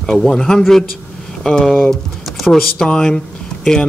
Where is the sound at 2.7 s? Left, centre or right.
Centre.